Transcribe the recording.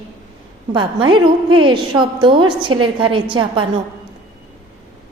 বাপ মায়ের অভ্যেস, সব দোষ ছেলের ঘাড়ে চাপানো।